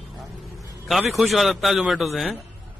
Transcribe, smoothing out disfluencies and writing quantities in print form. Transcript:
काफी खुश हो सकता है जोमेटो से हैं।